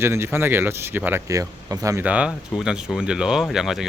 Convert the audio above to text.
언제든지 편하게 연락 주시기 바랄게요. 감사합니다. 좋은 장수 좋은 딜러 양화정.